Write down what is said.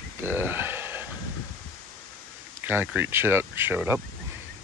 The concrete truck showed up.